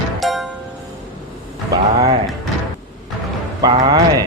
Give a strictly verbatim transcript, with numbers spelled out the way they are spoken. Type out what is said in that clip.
ไป ไป